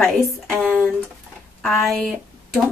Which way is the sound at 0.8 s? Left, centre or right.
Centre.